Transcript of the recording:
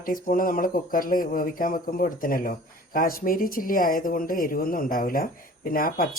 Teaspoon നമ്മൾ കുക്കറിൽ വേവിക്കാൻ വെക്കുമ്പോൾ എടുത്തിനല്ലോ. കാശ്മീരി ചില്ലി ആയതുകൊണ്ട് എരിവൊന്നും ഉണ്ടാവില്ല. പിന്നെ ആ പച്ച